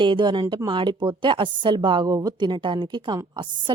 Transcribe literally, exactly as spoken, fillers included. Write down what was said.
లేదు అని అంటే మాడిపోతే అస్సలు బాగోవు తినటానికి, కం అస్సలు.